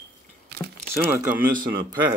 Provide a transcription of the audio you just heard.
Seems like I'm missing a pack.